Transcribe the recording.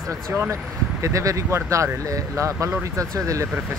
Che deve riguardare la valorizzazione delle professioni.